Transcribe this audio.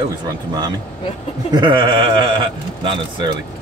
I always run to mommy. Not necessarily.